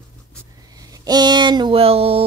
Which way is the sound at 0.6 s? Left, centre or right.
Centre.